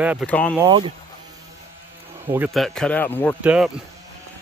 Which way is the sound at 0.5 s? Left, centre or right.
Centre.